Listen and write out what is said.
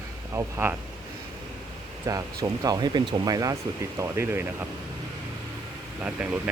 เอาผาด จากโฉมเก่าให้เป็นโฉมใหม่ล่าสุดติดต่อได้เลยนะครับ ร้านแต่งรถ